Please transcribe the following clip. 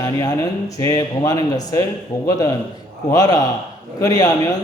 아니하는 죄 범하는 것을 보거든 구하라. 그리하면.